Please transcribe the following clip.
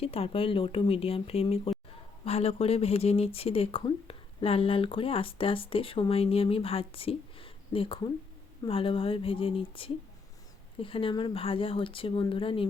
তারপরে low to medium ফ্লেমে করে ভালো করে ভেজে নিচ্ছি। দেখুন লাল লাল করে আস্তে আস্তে সময় নিয়ে আমি ভাজছি। দেখুন ভালোভাবে ভেজে নিচ্ছি। এখানে আমার ভাজা হচ্ছে বন্ধুরা।